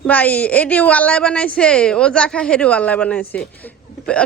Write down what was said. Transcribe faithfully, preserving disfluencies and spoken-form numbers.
ভাই এডি ওয়াল্লাই বানাইছে, ও যা খা হেডি ওয়াল্লাই বানাইছে।